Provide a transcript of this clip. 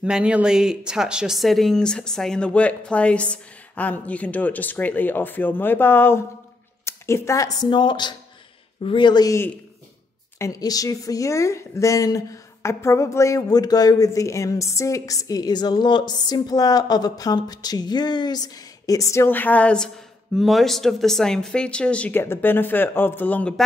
Manually touch your settings, say in the workplace. You can do it discreetly off your mobile. If that's not really an issue for you, then I probably would go with the M6. It is a lot simpler of a pump to use. It still has most of the same features. You get the benefit of the longer